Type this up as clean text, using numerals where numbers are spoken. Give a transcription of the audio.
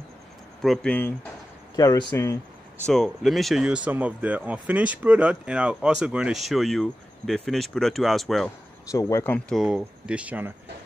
propane, kerosene. So let me show you some of the unfinished product, and I'm also going to show you the finished product too as well. So welcome to this channel.